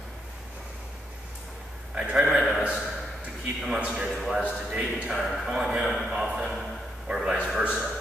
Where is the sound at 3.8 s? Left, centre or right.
Centre.